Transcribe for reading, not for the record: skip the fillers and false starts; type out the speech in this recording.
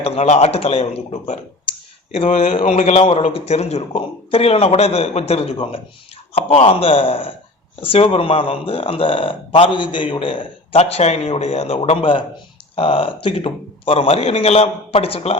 கேட்டதுனால ஆட்டுத்தலையை வந்து கொடுப்பார். இது உங்களுக்கெல்லாம் ஓரளவுக்கு தெரிஞ்சிருக்கும், தெரியலைன்னா கூட இதை கொஞ்சம் தெரிஞ்சுக்கோங்க. அப்போது அந்த சிவபெருமான் வந்து அந்த பார்வதி தேவியுடைய தாட்சாயணியுடைய அந்த உடம்பை தூக்கிட்டு போகிற மாதிரி நீங்கள்லாம் படிச்சிருக்கலாம்.